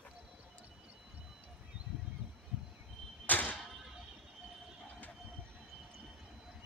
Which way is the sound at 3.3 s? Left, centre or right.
Left.